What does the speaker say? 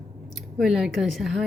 Böyle arkadaşlar.